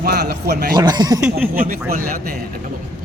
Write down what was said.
ว่าแล้วควรไหม ควรไหม ควรไม่ควรแล้วแต่นะครับผม